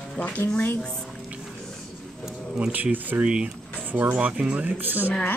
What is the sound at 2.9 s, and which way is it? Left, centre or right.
Speech, right.